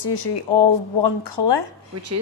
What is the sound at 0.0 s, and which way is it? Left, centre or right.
A woman's voice, left.